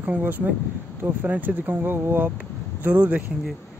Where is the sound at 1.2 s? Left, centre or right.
Right.